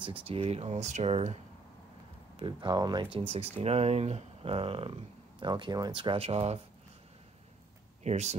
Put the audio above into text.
68 All-Star, Boog Powell 1969, Al Kaline scratch off. Here's some